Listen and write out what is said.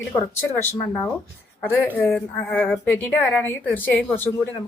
കുറച്ചൊരു വിഷമം ഉണ്ടാവും. അത് പെന്നിന്റെ വരാണെങ്കിൽ തീർച്ചയായും കുറച്ചും കൂടി നമുക്ക്.